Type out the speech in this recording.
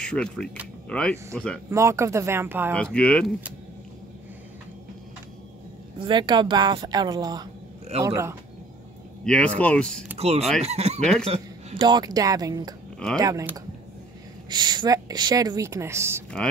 Shred Freak. All right, what's that? Mark of the Vampire. That's good. Wickerbough Elder. Elder. Yeah, it's close. Close. All right, next. Dark Dabbing. All right. Dabbling. Shed Weakness. All right.